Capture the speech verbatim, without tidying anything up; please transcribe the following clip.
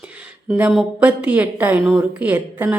இந்த முப்பத்தி எட்டு ஐநூறுக்கு எத்தனை?